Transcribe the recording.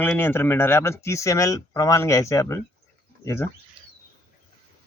नियंत्रण मिळणार आहे. आपण 30 ml प्रमाण घ्यायचं आहे आपण याचं.